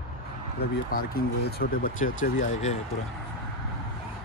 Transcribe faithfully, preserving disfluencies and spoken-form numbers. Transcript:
पूरा भी ये पार्किंग है, छोटे बच्चे बच्चे भी आए गए हैं पूरा।